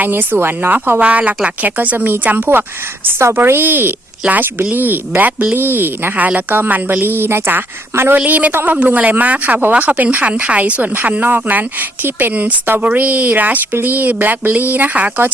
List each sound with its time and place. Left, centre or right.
0.0 s a woman's voice: right
3.2 s a woman's voice: right
8.2 s speech: right